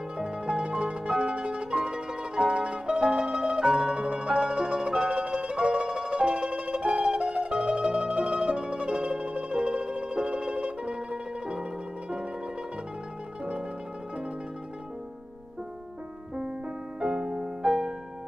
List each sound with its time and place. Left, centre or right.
0.2 s pizzicato: right
4.0 s music: right
17.0 s music: centre